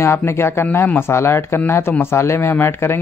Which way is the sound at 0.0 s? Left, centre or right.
Left.